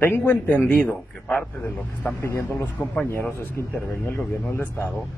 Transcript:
Tengo entendido que parte de lo que están pidiendo los compañeros es que intervenga el gobierno del estado.